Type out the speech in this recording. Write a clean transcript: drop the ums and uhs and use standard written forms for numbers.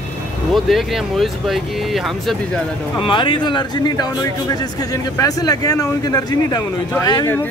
वो देख रहे हैं मोइज़ भाई की हमसे भी ज़्यादा डाउन। हमारी तो एनर्जी नहीं डाउन हुई, क्योंकि जिसके जिनके पैसे लगे हैं ना उनकी एनर्जी नहीं डाउन हुई। जो।